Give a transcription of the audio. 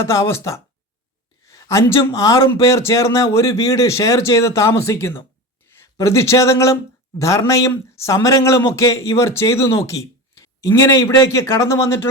അവസ്ഥ. 5ഉം 6ഉം പേർ ചേർന്ന് ഒരു വീട് ഷെയർ ചെയ്ത് താമസിക്കുന്നു. പ്രതിഷേധങ്ങളും ധർണയും സമരങ്ങളുമൊക്കെ ഇവർ ചെയ്തു നോക്കി. ഇങ്ങനെ ഇവിടേക്ക് കടന്നു വന്നിട്ടുള്ള.